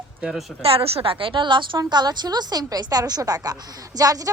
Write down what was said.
1300 টাকা। 1300 টাকা। এটা last one colour ছিল, সেম প্রাইস 1300 টাকা। যার যেটা।